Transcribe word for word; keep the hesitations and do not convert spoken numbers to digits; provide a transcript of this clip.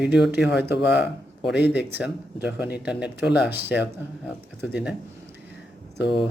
ভিডিওটি হয়তোবা পরেই দেখছেন, যখন ইন্টারনেট চলে আসছে এতদিনে। তো।